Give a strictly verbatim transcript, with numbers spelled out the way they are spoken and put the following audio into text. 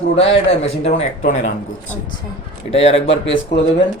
পুরোটা এটা মেশিনটা এখন এক টনে রান করছে। আচ্ছা। এটাই আরেকবার প্রেস করে দেবেন।